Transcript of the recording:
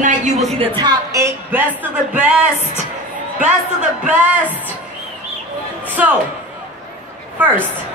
Tonight you will see the top 8 best of the best. Best of the best. So, first,